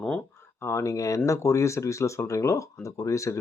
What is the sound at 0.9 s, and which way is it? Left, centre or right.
Speech, left.